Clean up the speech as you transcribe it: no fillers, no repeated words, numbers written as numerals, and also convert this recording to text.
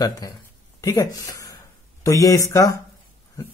करते हैं। ठीक है, तो ये इसका।